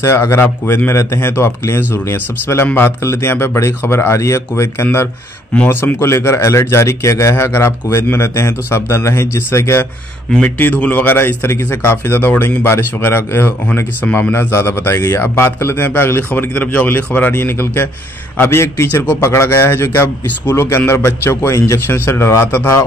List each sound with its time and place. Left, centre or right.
0.0 s speech: left
5.7 s speech: left
10.4 s a man's voice: centre
14.0 s speech: centre
14.3 s a man's voice: left